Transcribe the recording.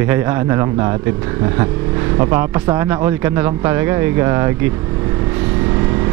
Hayaan na lang natin. Mapapasana all ka na lang talaga eh, gagi.